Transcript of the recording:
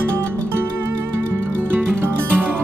(no speech)